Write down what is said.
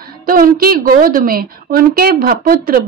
तो उनकी गोद में उनके पुत्र।